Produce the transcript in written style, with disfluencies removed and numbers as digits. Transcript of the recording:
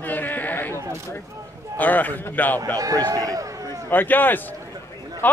All right. No, praise duty. All right, guys.